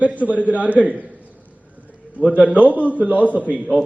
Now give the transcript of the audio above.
பெற்று வருகிறார்கள். With the noble philosophy of